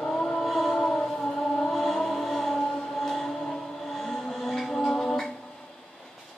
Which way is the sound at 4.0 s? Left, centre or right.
Centre.